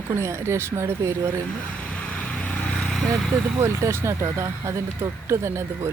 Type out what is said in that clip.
കുണിയ രേഷ്മയുടെ പേര് പറയുമ്പോൾ. നേരത്തെ ഇത് പോലീസ് സ്റ്റേഷൻ കേട്ടോ, അതാ അതിന്റെ തൊട്ട് തന്നെ അത് പോലീസ്.